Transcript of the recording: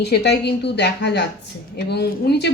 সেটাই কিন্তু দেখা যাচ্ছে। এবং উনি যে